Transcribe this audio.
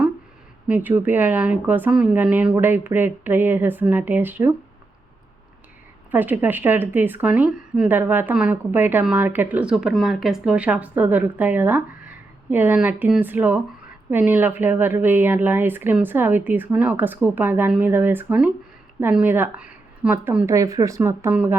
మీకు చూపించడానికి కోసం ఇంకా నేను కూడా ఇప్పుడే ట్రై చేసేస్తున్నా taste. First custard తీసుకొని తర్వాత మనకు బయట మార్కెట్లో, సూపర్ మార్కెట్స్లో, షాప్స్లో దొరుకుతాయి కదా, ఏదైనా టిన్స్లో వెనీలా ఫ్లేవర్ అట్లా ఐస్ క్రీమ్స్ అవి తీసుకొని ఒక స్కూప్ దాని మీద వేసుకొని దాని మీద మొత్తం డ్రై ఫ్రూట్స్ మొత్తం.